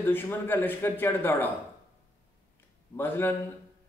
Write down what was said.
दुश्मन का लश्कर चढ़ दौड़ा। मसलन।